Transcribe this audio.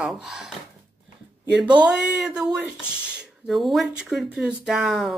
Your boy, the witch. The witch creeper's down.